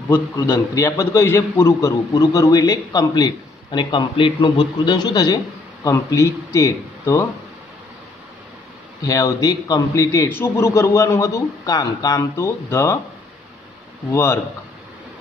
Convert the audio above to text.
ભૂતકૃદંત. ક્રિયાપદ કયું છે? પૂરું કરવું. પૂરું કરવું એટલે કમ્પ્લીટ. અને કમ્પ્લીટનું ભૂતકૃદંત શું થશે? કમ્પ્લીટેડ. તો have they completed, શું પૂરું કરવાનું હતું? કામ. કામ તો the work.